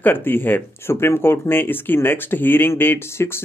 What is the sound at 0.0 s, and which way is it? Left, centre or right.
Speech, left.